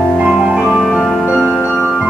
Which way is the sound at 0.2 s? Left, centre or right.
Centre.